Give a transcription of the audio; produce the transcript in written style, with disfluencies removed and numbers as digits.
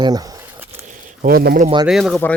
അപ്പോൾ നമ്മൾ മഴയെന്നൊക്കെ.